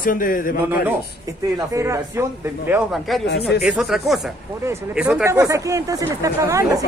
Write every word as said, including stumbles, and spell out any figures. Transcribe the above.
De, de No, no, no. Este es la Federación de Empleados Bancarios, señor. Es, es otra cosa. Por eso, le es otra cosa. Aquí entonces le está pagando.